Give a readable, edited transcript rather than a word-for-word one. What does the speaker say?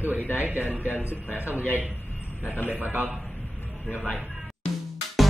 Thiết bị y tế trên kênh Sức khỏe 60 giây. Tạm biệt bà con, hẹn gặp lại.